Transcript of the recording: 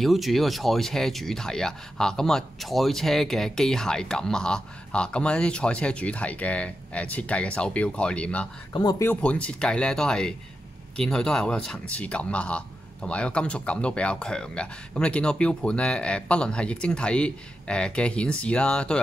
繞住呢個賽車主題啊嚇，咁啊賽車嘅機械感啊嚇，咁啊一啲賽車主題嘅設計嘅手錶概念啦，咁個錶盤設計咧都係見佢都係好有層次感啊嚇，同埋一個金屬感都比較強嘅。咁你見到個錶盤咧，不論係液晶體嘅顯示啦，都有。